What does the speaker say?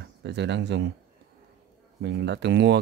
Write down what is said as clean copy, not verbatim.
Bây giờ đang dùng. Mình đã từng mua.